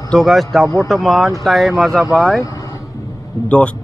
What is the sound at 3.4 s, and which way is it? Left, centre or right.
Speech, centre.